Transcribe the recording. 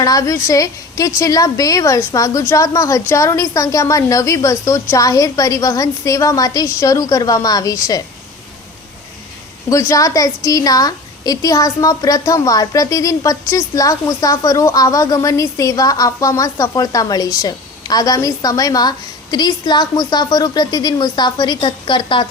જણાવ્યું છે કે છેલ્લા 2 વર્ષમાં ગુજરાતમાં હજારોની સંખ્યામાં નવી બસો જાહેર પરિવહન સેવા માટે શરૂ કરવામાં આવી છે. ગુજરાત એસટીના ઇતિહાસમાં પ્રથમવાર પ્રતિદિન 25 લાખ મુસાફરો આવાગમનની સેવા આપવામાં સફળતા મળી છે. આગામી સમયમાં 30 લાખ મુસાફરો પ્રતિદિન મુસાફરી કરતા.